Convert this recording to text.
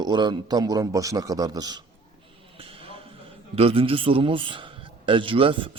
Tam oranın başına kadardır. Dördüncü sorumuz ecvef.